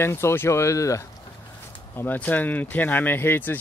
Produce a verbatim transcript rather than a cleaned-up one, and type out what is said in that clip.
天周休二日了，我们趁天还没黑之。